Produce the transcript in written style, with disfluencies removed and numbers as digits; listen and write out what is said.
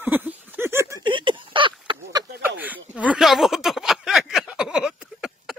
Vou pegar outro. Já voltou pra pegar outro.